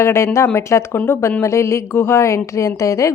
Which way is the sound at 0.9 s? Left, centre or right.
Left.